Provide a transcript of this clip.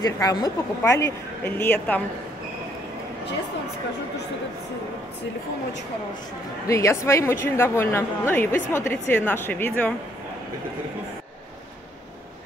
Дирхам. Мы покупали летом. Честно вам скажу, то, что этот телефон очень хороший. Да и я своим очень довольна. Ну и вы смотрите наши видео.